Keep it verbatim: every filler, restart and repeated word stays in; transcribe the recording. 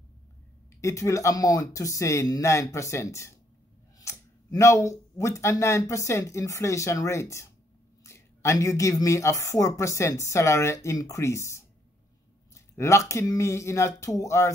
It will amount to say nine percent. Now, with a nine percent inflation rate, and you give me a four percent salary increase, locking me in a two or